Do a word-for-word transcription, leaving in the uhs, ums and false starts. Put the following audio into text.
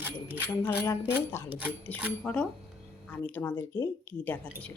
তোমাদের ভীষণ ভালো লাগবে। তাহলে দেখতে শুরু করো আমি তোমাদেরকে কি দেখাতে চলেছি।